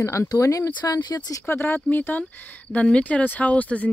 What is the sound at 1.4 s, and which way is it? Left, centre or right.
Speech, left.